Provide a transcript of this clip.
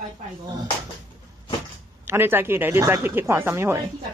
拜五。啊，你早起咧？你早起去看啥物货？